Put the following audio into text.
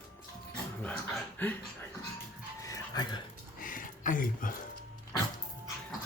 아이고, 아이고 이뻐.